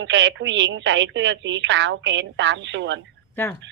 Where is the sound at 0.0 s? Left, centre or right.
Right.